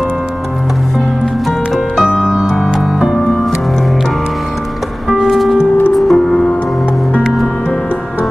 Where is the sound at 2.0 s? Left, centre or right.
Centre.